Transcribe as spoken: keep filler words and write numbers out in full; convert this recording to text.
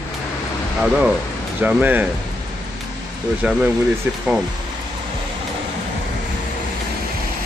Alors, jamais, faut jamais vous laisser prendre.